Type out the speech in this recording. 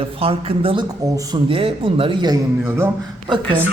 Farkındalık olsun diye bunları yayınlıyorum. Bakın.